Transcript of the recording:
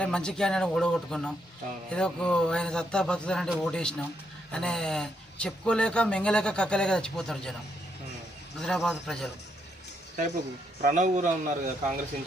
మంచి క్యాండిడేట్ ఓడగొట్టుకున్నాం, ఏదో ఒక ఆయన సత్తా బతుకుతానంటే ఓటేసినాం అనే చెప్పుకోలేక మింగలేక కక్కలేక చచ్చిపోతారు జనం, హుజురాబాద్ ప్రజలు. సరే, ఇప్పుడు ప్రణవ్ కూడా ఉన్నారు కదా కాంగ్రెస్.